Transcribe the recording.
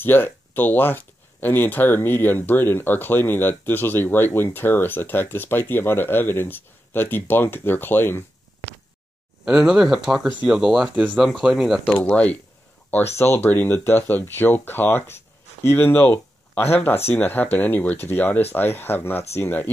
Yet the left and the entire media in Britain are claiming that this was a right-wing terrorist attack, despite the amount of evidence that debunk their claim. And another hypocrisy of the left is them claiming that the right are celebrating the death of Jo Cox, even though I have not seen that happen anywhere, to be honest. I have not seen that.